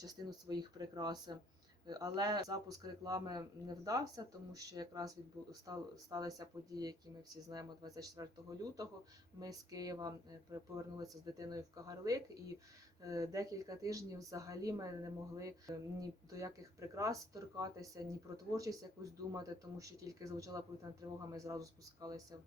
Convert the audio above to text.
Частину своїх прикрас. Але запуск реклами не вдався, тому що якраз сталися події, які ми всі знаємо, 24 лютого. Ми з Києва повернулися з дитиною в Кагарлик, і декілька тижнів взагалі ми не могли ні до яких прикрас торкатися, ні про творчість якусь думати, тому що тільки звучала повітряна тривога, ми зразу спускалися.